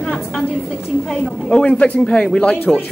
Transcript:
Hats and inflicting pain on people. Oh, inflicting pain. We like torture.